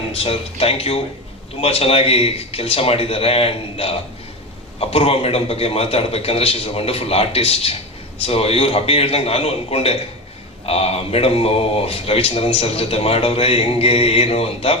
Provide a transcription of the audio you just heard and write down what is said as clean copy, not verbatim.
Sir, thank you. ತುಂಬ ಚೆನ್ನಾಗಿ ಕೆಲಸ ಮಾಡಿದ್ದಾರೆ. And Apoorva madam ಬಗ್ಗೆ ಮಾತಾಡಬೇಕಂದ್ರೆ, she's a wonderful artist. So ಇವ್ರು ಹಬ್ಬಿ ಹೇಳ್ದಂಗೆ ನಾನು ಅಂದ್ಕೊಂಡೆ, ಮೇಡಮ್ ರವಿಚಂದ್ರನ್ ಸರ್ ಜೊತೆ ಮಾಡೋರೆ ಹೆಂಗೆ ಏನು ಅಂತ.